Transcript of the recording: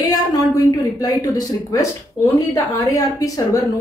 They are not going to reply to this request. Only the RARP server